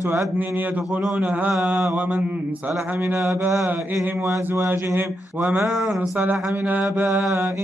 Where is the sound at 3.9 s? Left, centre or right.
Right.